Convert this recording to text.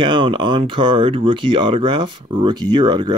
Down on card rookie autograph, or rookie year autograph.